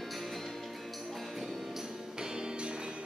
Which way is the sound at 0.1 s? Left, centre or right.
Centre.